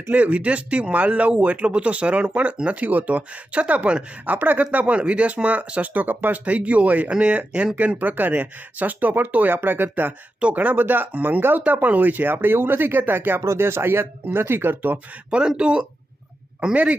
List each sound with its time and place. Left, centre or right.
0.1 s speech: right
4.9 s speech: right
6.4 s speech: right
10.5 s speech: right
11.6 s speech: right
15.3 s speech: right